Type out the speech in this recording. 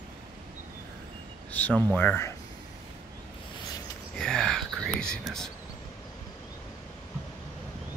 Somewhere. Yeah, craziness.